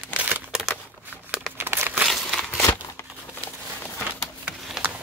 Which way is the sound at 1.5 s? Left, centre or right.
Right.